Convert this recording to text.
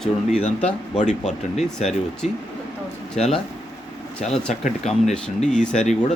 చూడండి, ఇదంతా body part అండి. శారీ వచ్చి చాలా చాలా చక్కటి కాంబినేషన్ అండి. ఈ శారీ కూడా.